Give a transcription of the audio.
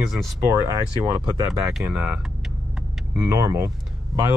Is in sport. I actually want to put that back in normal. By the